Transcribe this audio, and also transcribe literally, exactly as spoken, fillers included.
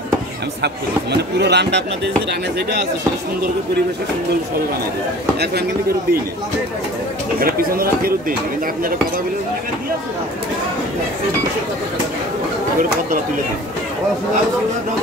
আমি সাফ করে দিচ্ছি, মানে পুরো রানটা আপনাদের দিয়েছি, রানে যেটা আছে সেটা সুন্দর করে পরিবেশে সুন্দর সবই বানাই দিয়েছি। এক রান কিন্তু কেউ দিই না, এটা পিছনের রান কেউ দিই না, কিন্তু আপনি একটা কথা বলে করে পদ্মা তুলে দিন।